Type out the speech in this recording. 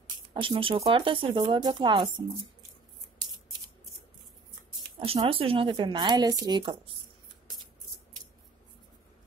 Aš maišau kortas ir galvoju apie klausimą. Aš noriu sužinoti apie meilės reikalus.